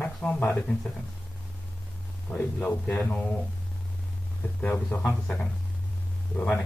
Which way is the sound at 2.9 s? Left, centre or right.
Centre.